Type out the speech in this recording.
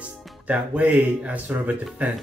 That way as sort of a defense.